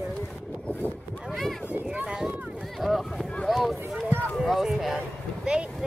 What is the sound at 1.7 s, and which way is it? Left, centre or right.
Run, right.